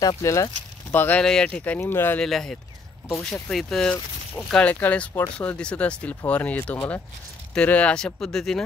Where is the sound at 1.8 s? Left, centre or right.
Left.